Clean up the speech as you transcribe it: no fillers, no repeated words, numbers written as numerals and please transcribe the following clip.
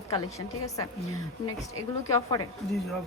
Collection, ঠিক আছে? Next, এগুলো কি অফারে? জি।